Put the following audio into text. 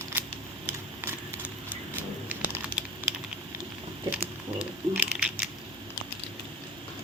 Pakai.